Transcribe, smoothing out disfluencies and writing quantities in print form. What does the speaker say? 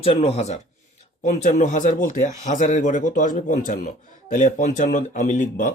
55,000। 55,000 বলতে হাজারের ঘরে কত আসবে? 55। তাহলে 55 আমি লিখবা।